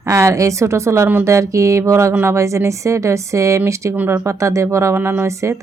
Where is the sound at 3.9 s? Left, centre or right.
Right.